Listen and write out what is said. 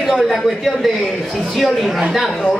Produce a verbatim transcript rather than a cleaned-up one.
La cuestión de Scioli y Randazzo.